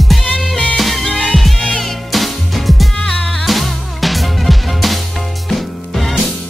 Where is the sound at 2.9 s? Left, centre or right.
Centre.